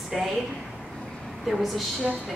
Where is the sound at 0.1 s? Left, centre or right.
Centre.